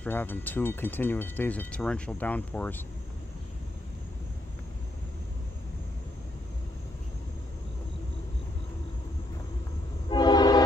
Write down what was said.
After having two continuous days of torrential downpours.